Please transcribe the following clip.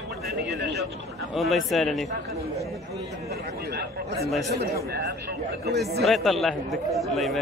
الله يسهل عليك. الله يسهل. الله يحفظك. الله يبارك.